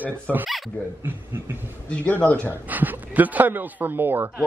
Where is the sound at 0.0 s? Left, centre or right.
Right.